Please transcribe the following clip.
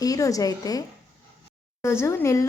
ఈరోజు నెల్లూరు.